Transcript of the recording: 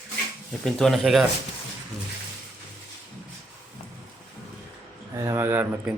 May pintuan na siya, Gar. Ayan na mga gar, may pintuan.